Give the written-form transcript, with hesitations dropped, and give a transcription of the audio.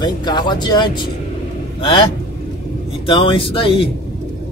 Vem carro adiante, né? Então é isso daí.